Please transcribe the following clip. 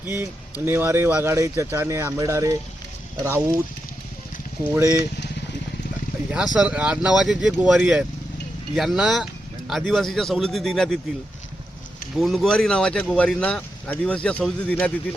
की नेवारे, वाघाडे, चचाने, आंबेडारे, राऊत, कोळे ह्या आडनावाचे जे गोवारी आहेत यांना आदिवासीच्या सवलती देण्यात येतील. गोंडगोवारी नावाच्या गोवारींना आदिवासीच्या सवलती देण्यात येतील.